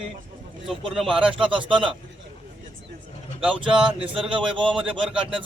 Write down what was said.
संपूर्ण महाराष्ट्रात असताना गावच्या निसर्ग वैभवामध्ये भर काढण्याचं.